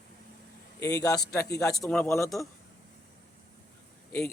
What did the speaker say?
এই গাছটা কি গাছ তোমরা বলো তো? এই।